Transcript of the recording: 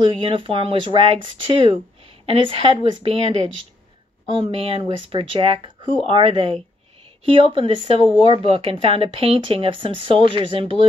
Blue uniform was rags too, and his head was bandaged. "Oh, man," whispered Jack, "who are they?" He opened the Civil War book and found a painting of some soldiers in blue.